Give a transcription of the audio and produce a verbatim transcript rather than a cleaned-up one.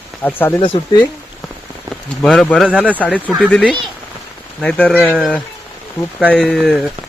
आज शाळेला सुट्टी. बरं बरं झालं शाळेत सुट्टी दिली, नाहीतर अं, खूप काही.